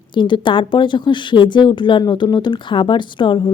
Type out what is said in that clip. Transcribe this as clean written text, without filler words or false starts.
কিন্তু তারপরে যখন সেজে উঠলো আর নতুন নতুন খাবার স্টল হলো।